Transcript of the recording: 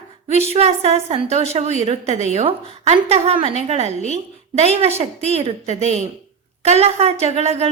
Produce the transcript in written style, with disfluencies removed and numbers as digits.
ವಿಶ್ವಾಸ, ಸಂತೋಷವೂ ಇರುತ್ತದೆಯೋ ಅಂತಹ ಮನೆಗಳಲ್ಲಿ ದೈವಶಕ್ತಿ ಇರುತ್ತದೆ. ಕಲಹ ಜಗಳಗಳು.